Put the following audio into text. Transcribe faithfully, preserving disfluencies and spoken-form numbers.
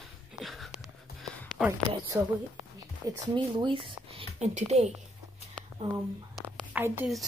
Alright guys, so it's me, Luis, and today, um, I did.